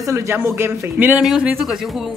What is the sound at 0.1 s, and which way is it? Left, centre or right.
Speech, right.